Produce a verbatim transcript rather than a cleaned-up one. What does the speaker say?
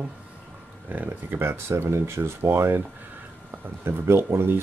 And I think about seven inches wide. I've never built one of these.